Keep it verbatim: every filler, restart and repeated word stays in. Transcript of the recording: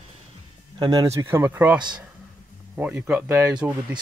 And then as we come across, what you've got there is all the